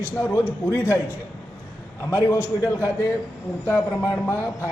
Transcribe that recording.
રોજ પૂરી થાય છે. અમારી હોસ્પિટલ ખાતે પૂરતા પ્રમાણમાં.